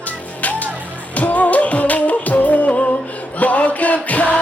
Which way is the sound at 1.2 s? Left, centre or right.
Left.